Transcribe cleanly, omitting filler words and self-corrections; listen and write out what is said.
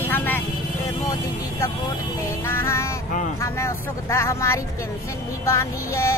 हमें मोदी जी का वोट देना है। हाँ। हमें सुविधा, हमारी पेंशन भी बांधी है।